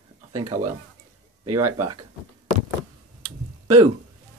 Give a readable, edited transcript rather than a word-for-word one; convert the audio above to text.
I think I will. Be right back. Boo!